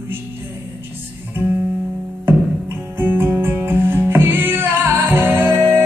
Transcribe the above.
Lose your day and you see. Here I am.